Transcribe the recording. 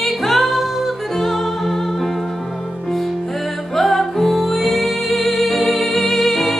Никогда. Эвакуируй.